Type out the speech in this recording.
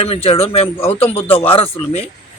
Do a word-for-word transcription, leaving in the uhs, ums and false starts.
ప్రేమించాడు. మేము గౌతమ్ బుద్ధ వారసులమి.